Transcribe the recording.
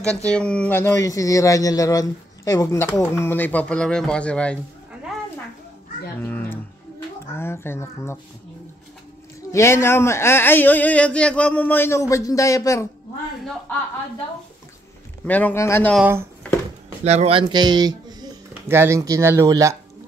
Ganito yung ano, yung sinira niya laruan. Ay, wag na ko, wag mo muna ipapalaro yan, baka sirain. Ala na. Ah, kay Noknok. Yan, oh, ay, oy, oy, ang ginagawa mo, mga inuubad yung diaper. No, daw. Meron kang ano, oh, laruan kay galing kina Lula.